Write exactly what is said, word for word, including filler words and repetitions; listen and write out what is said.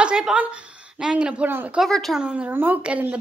Tape on. Now I'm gonna put on the cover, turn on the remote, get in the